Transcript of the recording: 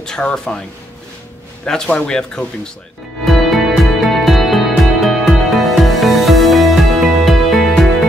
Terrifying. That's why we have coping sleds.